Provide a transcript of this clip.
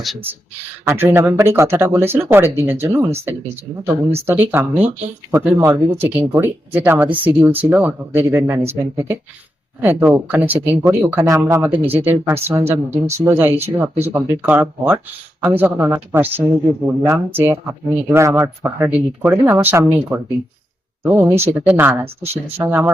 এসেছি। 18ই নভেম্বর এই কথাটা বলেছিল, পরের দিনের জন্য 19 তারিখের জন্য। তো 19 তারিখ আমি হোটেল মরবিতে চেকিং করি, যেটা আমাদের শিডিউল ছিল ওদের ইভেন্ট ম্যানেজমেন্ট থেকে। হ্যাঁ, তো ওখানে চেকিং করি। ওখানে আমরা আমাদের নিজেদের পার্সোনাল যা মিটিং ছিল, যা ছিল, সবকিছু কমপ্লিট করার পর আমি যখন ওনাকে পার্সোনালি গিয়ে বললাম যে আপনি এবার আমার ফটোটা ডিলিট করে দিন, আমার সামনেই করে দিন, তো উনি সেটাতে নারাজ। তো সেটার সঙ্গে আমার